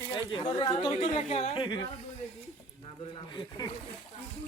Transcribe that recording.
এই যে। তোর।